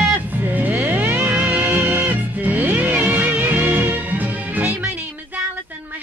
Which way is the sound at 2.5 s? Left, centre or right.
Right.